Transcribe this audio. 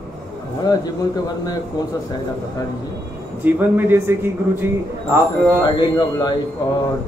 हमारा जीवन के बारे में कौन सा शायद आप बता दीजिए। जीवन में जैसे कि गुरुजी आप struggling of life और।